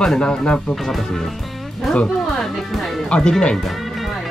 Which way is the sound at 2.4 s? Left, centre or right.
Centre.